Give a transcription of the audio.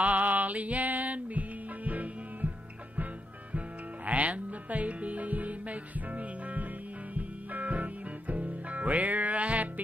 Molly and me, and the baby makes three. We're a happy.